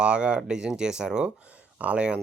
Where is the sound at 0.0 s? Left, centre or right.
Centre.